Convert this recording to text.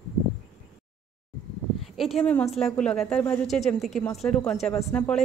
ଏଇଠି ଆମେ ମସଲାକୁ ଲଗାତାର ଭାଜୁଛେ, ଯେମିତିକି ମସଲାରୁ କଞ୍ଚା ବାସ୍ନା ପଳେଇବ।